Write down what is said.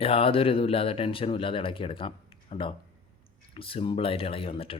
യാതൊരു ഇതുമില്ലാതെ ടെൻഷനും ഇല്ലാതെ ഇളക്കിയെടുക്കാം. കണ്ടോ, സിമ്പിളായിട്ട് ഇളകി വന്നിട്ടുണ്ട്.